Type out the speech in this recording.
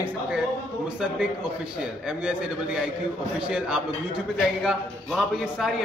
देख सकते हैं मुसद्दिक official, MUSADDIQ official. आप लोग यूट्यूब पे जाइएगा, वहाँ पे ये सारी।